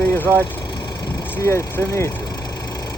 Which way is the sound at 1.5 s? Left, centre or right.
Left.